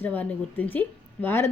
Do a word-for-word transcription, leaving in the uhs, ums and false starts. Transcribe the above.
వారిని గుర్తించి వారి.